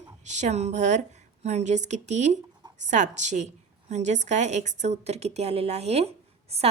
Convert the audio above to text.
100 म्हणजेच किती? 700. म्हणजेच काय? एक्सचं उत्तर किती आलेलं आहे?